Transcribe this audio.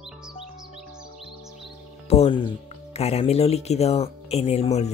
Pon caramelo líquido en el molde.